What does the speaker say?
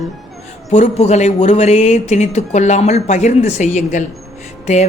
பொறுப்புகளை ஒருவரே திணித்து கொள்ளாமல் பகிர்ந்து செய்யுங்கள்.